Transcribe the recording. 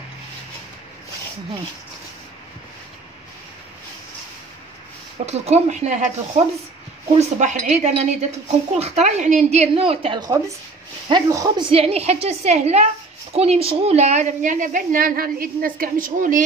قلت لكم احنا هاد الخبز كل صباح العيد أنا درت لكم كل خطره يعني ندير نوع تاع الخبز. هاد الخبز يعني حاجة سهلة، تكوني مشغولة يعني بالنا نهار العيد الناس كاع مشغولين.